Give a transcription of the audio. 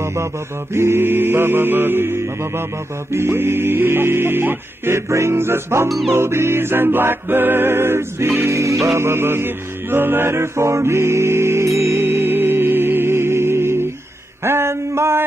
B, B, B, B, B. It brings us bumblebees and blackbirds. B, the letter for me. And my